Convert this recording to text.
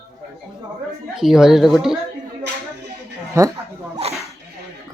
কি হয় এটা গুটি? হ্যাঁ।